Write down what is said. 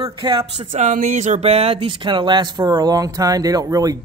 Caps that's on these are bad. These kind of last for a long time. They don't really